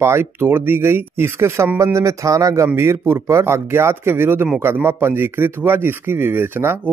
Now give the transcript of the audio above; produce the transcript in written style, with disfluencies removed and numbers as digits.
Pipe तोड़ दी गई। इसके संबंध में थाना गंभीरपुर पर अज्ञात के विरुद्ध मुकदमा पंजीकृत हुआ, जिसकी विवेचना